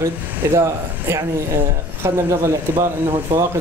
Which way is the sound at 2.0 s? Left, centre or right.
Right.